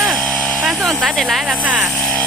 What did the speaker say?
อ พรานโทนตัดได้หลายแล้วค่ะ